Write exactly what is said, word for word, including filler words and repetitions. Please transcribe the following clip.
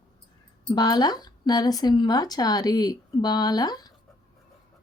Bala Narasimhachari. Bala.